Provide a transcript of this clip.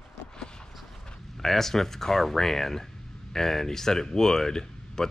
I asked him if the car ran, and he said it would, but